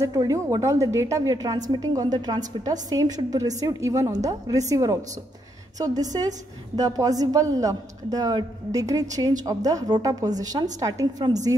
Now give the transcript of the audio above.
I told you, what all the data we are transmitting on the transmitter, same should be received even on the receiver also. So this is the possible the degree change of the rotor position starting from 0.